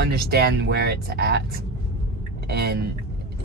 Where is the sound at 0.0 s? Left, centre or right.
Right.